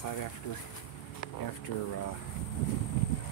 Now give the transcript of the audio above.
After.